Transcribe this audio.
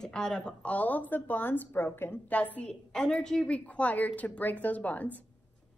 To add up all of the bonds broken, that's the energy required to break those bonds.